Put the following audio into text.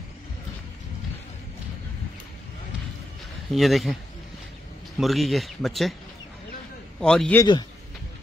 ये देखें मुर्गी के बच्चे। और ये जो।